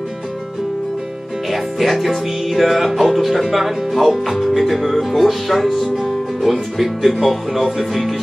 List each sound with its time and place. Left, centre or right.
1.5 s music: centre